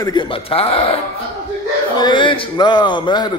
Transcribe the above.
To get my tie fixed. Nah, man, I had to